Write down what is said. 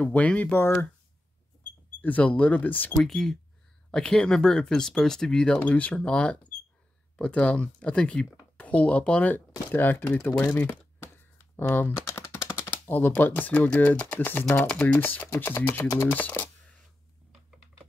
The whammy bar is a little bit squeaky. I can't remember if it's supposed to be that loose or not, but I think you pull up on it to activate the whammy. All the buttons feel good. This is not loose, which is usually loose.